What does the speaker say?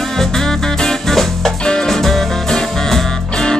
(no speech)